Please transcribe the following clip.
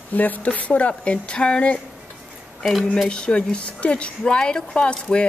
Lift the foot up and turn it, and you make sure you stitch right across where